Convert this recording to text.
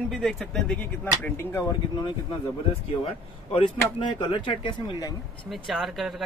भी देख सकते हैं, देखिए कितना प्रिंटिंग का वर्क इन्होंने कितना जबरदस्त किया हुआ है। और इसमें अपने कलर चार्ट कैसे मिल जाएंगे? इसमें 4 कलर का।